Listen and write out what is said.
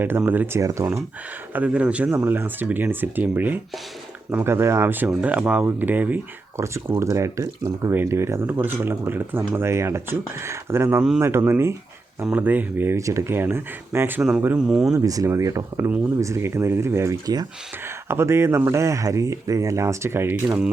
നമ്മളിതിൽ ചേർത്തോണം. അതെന്തിനാണെന്ന് വെച്ചാൽ നമ്മൾ ലാസ്റ്റ് ബിരിയാണി സെറ്റ് ചെയ്യുമ്പോഴേ നമുക്കത് ആവശ്യമുണ്ട്. അപ്പോൾ ആ ഗ്രേവി കുറച്ച് കൂടുതലായിട്ട് നമുക്ക് വേണ്ടി വരും. അതുകൊണ്ട് കുറച്ച് വെള്ളം കൂടുതലെടുത്ത് നമ്മളതായി അടച്ചു. അതിനെ നന്നായിട്ടൊന്നിനി നമ്മളത് വേവിച്ചെടുക്കുകയാണ്. മാക്സിമം നമുക്കൊരു 3 വിസിൽ മതി കേട്ടോ. ഒരു 3 വിസിൽ കേൾക്കുന്ന രീതിയിൽ വേവിക്കുക. അപ്പോൾ അതേ നമ്മുടെ അരി ഞാൻ ലാസ്റ്റ് കഴുകി.